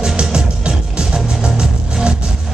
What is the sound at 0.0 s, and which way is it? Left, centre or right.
Music, centre.